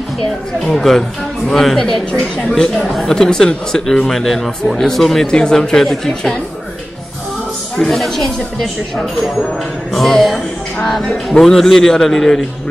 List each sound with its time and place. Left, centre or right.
0.7 s speech: centre
2.1 s a man's voice: centre
2.8 s a man's voice: centre
7.7 s a man's voice: centre